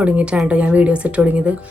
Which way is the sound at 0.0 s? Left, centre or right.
Right.